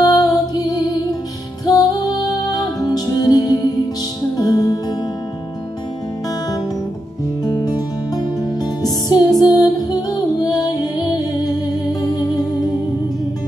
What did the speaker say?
Walking contradiction. This isn't who I am.